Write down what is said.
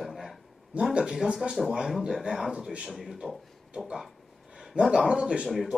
よね。なんか気が付かせてもらえるんだよね、あなたと一緒にいると。とか、なんかあなたと一緒にいると。